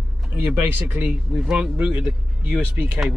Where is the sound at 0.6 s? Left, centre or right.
Right.